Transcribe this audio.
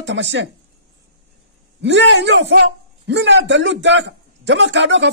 Taamasiyɛn n'i y'a ye n y'o fɔ, n bɛna dalilu d'a kan, jama k'a dɔn ka.